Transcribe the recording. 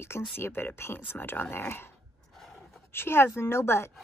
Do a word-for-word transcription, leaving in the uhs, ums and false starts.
You can see a bit of paint smudge on there. She has no butt.